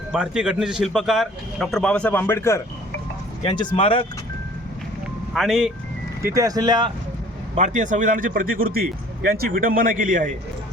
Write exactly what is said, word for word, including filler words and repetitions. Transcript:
भारतीय घटनेचे शिल्पकार डॉक्टर बाबासाहेब आंबेडकर यांचे स्मारक आणि तिथे असलेल्या भारतीय संविधानाची प्रतिकृती यांची विटंबना केली आहे.